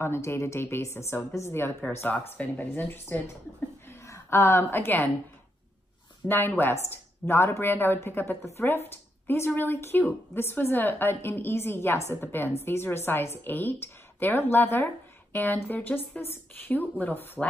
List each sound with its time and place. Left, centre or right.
0.0 s a woman's voice: left
3.9 s a woman's voice: left
6.2 s a woman's voice: left